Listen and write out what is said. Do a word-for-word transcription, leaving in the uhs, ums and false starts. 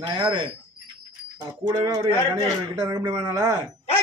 நான் யாரு? நான் கூடவே ஒரு என் கணவர் கிட்ட இருக்க முடியுமா என்னால?